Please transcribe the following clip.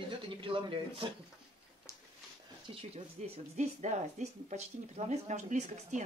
Идет и не преломляется. Чуть-чуть вот здесь, да, здесь почти не преломляется, потому что близко к стенке.